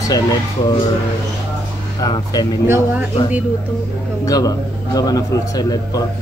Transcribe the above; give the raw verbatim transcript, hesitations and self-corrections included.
Salad for uh, family. Gawa, hindi luto. Gawa. Gawa. Gawa na fruit salad for.